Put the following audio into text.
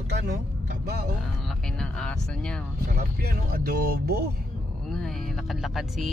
No? Taba, oh. Ang laki ng aso niya. Oh. Sarap yan, oh. Adobo. Oo nga eh. Lakad-lakad si